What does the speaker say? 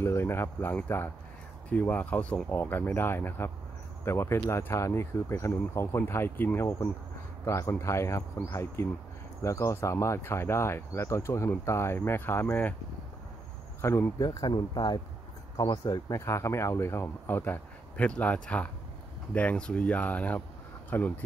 เลยนะครับ หลังจากที่ว่าเขาส่งออกกันไม่ได้นะครับ แต่ว่าเพชรราชานี่คือเป็นขนุนของคนไทยกินครับผมคนตลาดคนไทยครับ คนไทยกิน แล้วก็สามารถขายได้ และตอนช่วงขนุนตายแม่ค้าแม่ ขนุนเยอะขนุนตาย ทองมาเสิร์ฟแม่ค้าเขาไม่เอาเลยครับผมเอาแต่เพชรราชา แดงสุริยานะครับ ขนุนที่